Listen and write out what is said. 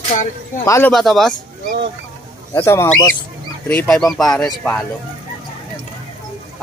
Palo ba to, boss? Oo. Ito mga boss, 3.5 ang pares, palo. Ayan.